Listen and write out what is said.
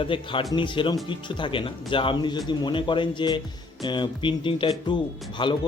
তাতে খাটনি সেরম কিচ্ছু থাকে না। যা আপনি যদি মনে করেন যে প্রিন্টিংটা একটু ভালো।